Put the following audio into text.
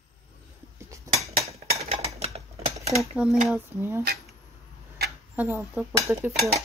İki tane. Fiyatlarını yazmıyor. Herhalde buradaki fiyat.